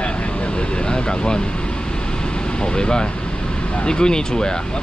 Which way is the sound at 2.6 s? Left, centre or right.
Left.